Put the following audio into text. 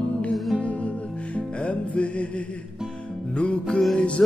Đưa em về nụ cười.